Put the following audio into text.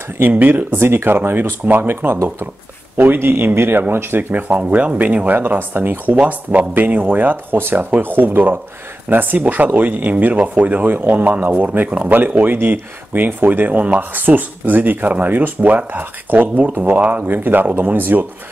Имбир зидди коронавирус кӯмак мекунад, доктор? Оиди имбир ягона чизе ки мехоҳам гӯям, бениҳоят растании хуб аст ва бениҳоят хосиятҳои хуб дорад. Насиб бошад, оиди имбир ва фоидаҳои он ман навор мекунам, вале оиди, гӯем, фоидаи он махсус зидди коронавирус бояд таҳқиқот бурд ва, гӯем ки, дар одамони зиёд.